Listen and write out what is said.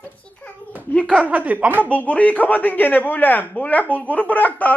Yıkan hadi. Ama bulguru yıkamadın gene Buğlem. Buğlem bulguru bıraktı.